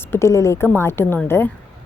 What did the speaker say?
ഹോസ്പിറ്റലിലേക്ക് മാറ്റുന്നുണ്ട്.